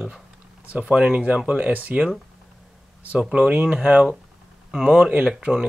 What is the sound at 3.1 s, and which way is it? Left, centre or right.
Speech, centre.